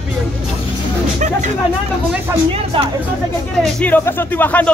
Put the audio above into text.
Ya estoy ganando con esa mierda. Entonces, ¿qué quiere decir? ¿O acaso estoy bajando?